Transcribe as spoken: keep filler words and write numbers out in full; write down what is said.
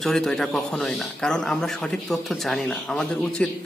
জড়িত এটা কখনোই না, কারণ আমরা সঠিক তথ্য জানি না। আমাদের উচিত।